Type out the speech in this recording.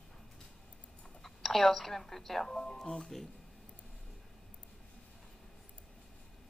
Ja, skipin pyyti, ja. Okei.